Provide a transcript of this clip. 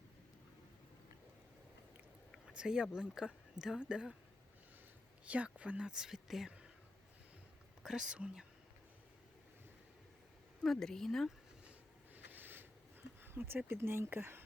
Це яблунька, да. Як вона цвіте. Красуня. Мадріна. Оце бідненька.